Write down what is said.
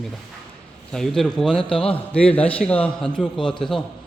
자, 이대로 보관했다가 내일 날씨가 안 좋을 것 같아서.